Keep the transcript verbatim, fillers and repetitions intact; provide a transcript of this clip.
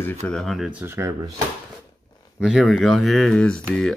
For the hundred subscribers. But here we go. Here is the